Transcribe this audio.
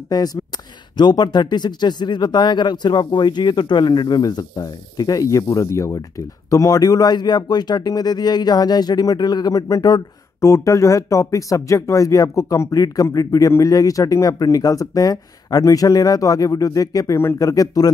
सकते हैं। इसमें जो ऊपर 36 टेस्ट सीरीज बताएं, अगर सिर्फ आपको वही चाहिए तो 1200 में मिल सकता है, ठीक है। ये पूरा दिया हुआ डिटेल। तो मॉड्यूल वाइज भी आपको स्टार्टिंग में दे दी जाएगी, जहां जहां स्टडी मटेरियल का कमिटमेंट और टोटल जो है topic subject wise भी आपको कंप्लीट PDF मिल जाएगी। स्टार्टिंग में आप प्रिंट निकाल सकते हैं। एडमिशन लेना है तो आगे वीडियो देख के पेमेंट करके तुरंत।